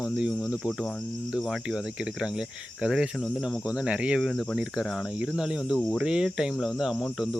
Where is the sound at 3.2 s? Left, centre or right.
Centre.